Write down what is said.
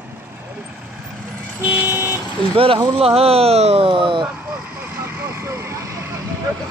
البارح والله.